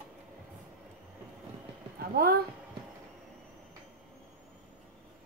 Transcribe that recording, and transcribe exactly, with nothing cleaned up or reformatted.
Aber.